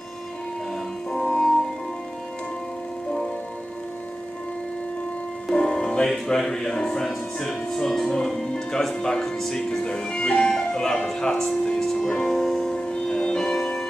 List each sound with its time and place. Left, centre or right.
1.1 s music: centre
5.5 s music: centre
6.2 s speech: centre